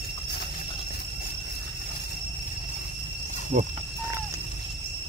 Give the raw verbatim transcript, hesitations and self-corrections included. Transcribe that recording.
โอ้